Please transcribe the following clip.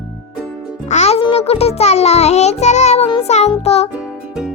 आज मी कुठे चाललो आहे, चला मग सांगतो.